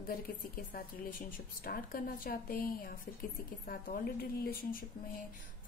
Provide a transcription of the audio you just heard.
अगर किसी के साथ रिलेशनशिप स्टार्ट करना चाहते हैं या फिर किसी के साथ ऑलरेडी रिलेशनशिप में है।